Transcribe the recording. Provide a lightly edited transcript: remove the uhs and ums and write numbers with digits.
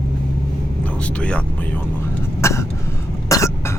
Ну, стоять мої воно.